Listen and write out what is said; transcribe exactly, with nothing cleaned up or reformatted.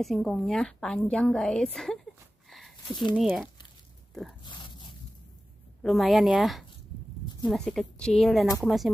Singkongnya panjang guys. Segini ya. Tuh. Lumayan ya. Ini masih kecil dan aku masih